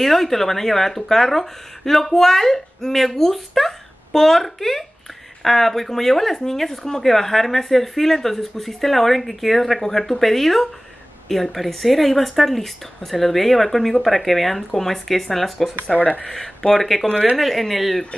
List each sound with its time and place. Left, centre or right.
0.0 s speech: centre
16.3 s speech: centre
16.8 s speech: centre